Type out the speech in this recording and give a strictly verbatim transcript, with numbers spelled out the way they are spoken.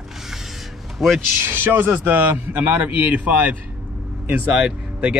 Which shows us the amount of E eighty-five inside the gas.